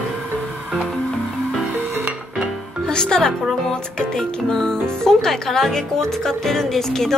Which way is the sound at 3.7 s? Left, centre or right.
Centre.